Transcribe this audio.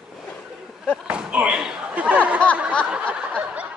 Oi.